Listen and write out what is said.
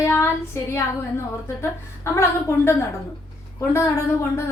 പോയാൽ ശരിയാകുമെന്ന് ഓർത്തിട്ട് നമ്മളങ്ങ് കൊണ്ടു നടന്നു.